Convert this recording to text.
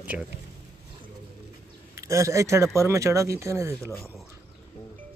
ایتھے پر میں چوڑا کیتے نیں تے لا مور۔